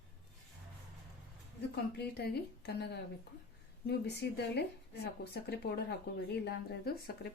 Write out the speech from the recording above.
ಇದು ಕಂಪ್ಲೀಟಾಗಿ ತಣ್ಣಗಾಗಬೇಕು. ನೀವು ಬಿಸಿ ಇದ್ದಾಗಲೇ ಸಕ್ಕರೆ ಪೌಡರ್ ಹಾಕೋಬೇಡಿ, ಇಲ್ಲಾಂದರೆ ಅದು ಸಕ್ಕರೆ.